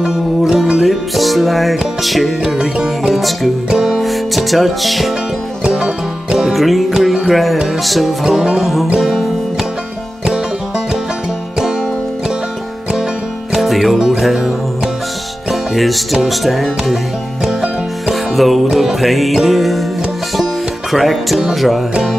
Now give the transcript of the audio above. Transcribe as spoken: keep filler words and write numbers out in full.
And lips like cherry. It's good to touch the green, green grass of home. The old house is still standing, though the paint is cracked and dry.